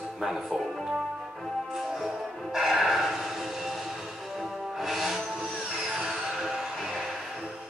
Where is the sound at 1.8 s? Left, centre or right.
Centre.